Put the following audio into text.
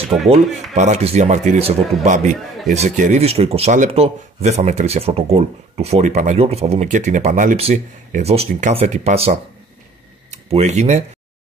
Το γκολ, παρά τις διαμαρτυρίες εδώ του Μπάμπη Ζεκερίδη στο 20 λεπτό, δεν θα μετρήσει αυτό το γκολ του Φόρη Παναγιώτου. Θα δούμε και την επανάληψη εδώ στην κάθετη πάσα που έγινε.